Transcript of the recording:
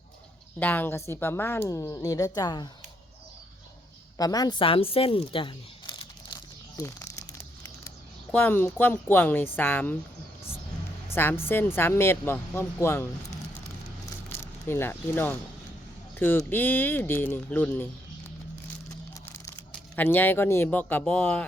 ด่างก็สิประมาณนี่เด้อจ้า ประมาณ 3 เซนจ้า นี่ ความกว้างนี่ 3 เซน 3 เมตรบ่ ความกว้าง นี่ล่ะพี่น้อง ถืกดีดีนี่ รุ่นนี่ คันใหญ่กว่านี้บ่ ก็บ่